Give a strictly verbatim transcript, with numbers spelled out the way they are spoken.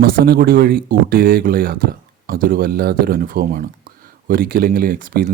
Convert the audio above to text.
മസനഗുഡി വഴി ഊട്ടിയിലേക്കുള്ള യാത്ര അതൊരു വല്ലാത്തൊരു അനുഭവമാണ്. ഒരിക്കലെങ്കിലും എക്സ്പീരിയൻസ്.